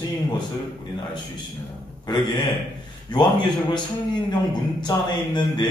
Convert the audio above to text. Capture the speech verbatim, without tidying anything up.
쓰인 것을 우리는 알 수 있습니다. 그러기에 요한계시록을 상징적 문자 안에 있는